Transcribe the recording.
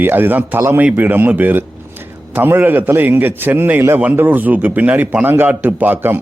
அதுதான் தலைமை பீடம்னு பேர். தமிழகத்தில் இங்கே சென்னையில் வண்டலூர் ஜூக்கு பின்னாடி பனங்காட்டுப்பாக்கம்